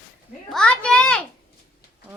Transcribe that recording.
Body.